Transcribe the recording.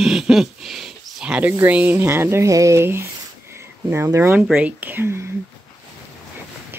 She had her grain, had their hay. Now they're on break.